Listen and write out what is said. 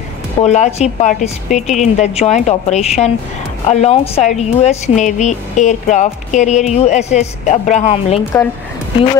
Polachi participated in the joint operation alongside U.S. Navy aircraft carrier USS Abraham Lincoln,